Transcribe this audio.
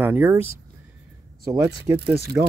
On yours. So let's get this going.